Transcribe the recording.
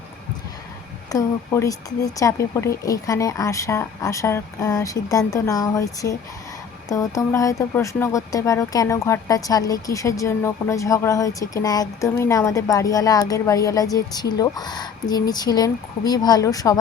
তো পরিস্থিতির চাপে পড়ে এখানে আসার সিদ্ধান্ত নেওয়া হয়েছে। তো তোমরা হয়তো প্রশ্ন করতে পারো, কেন ঘরটা ছাড়লে, কিসের জন্য, কোনো ঝগড়া হয়েছে কিনা? একদমই না। আমাদের বাড়িওয়ালা, আগের বাড়িওয়ালা যে ছিল, যিনি ছিলেন খুবই ভালো, সবাই।